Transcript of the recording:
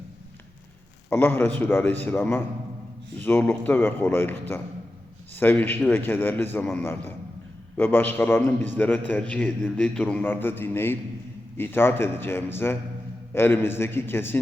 Allah Resulü Aleyhisselam'a zorlukta ve kolaylıkta, sevinçli ve kederli zamanlarda ve başkalarının bizlere tercih edildiği durumlarda dinleyip itaat edeceğimize elimizdeki kesin.